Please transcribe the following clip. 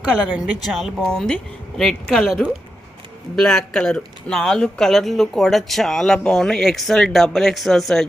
Colour అండి, చాలా బాగుంది. Red colour, black colour, నాలుగు కలర్లు కూడా చాలా బాగున్నాయి. XL, XXL size.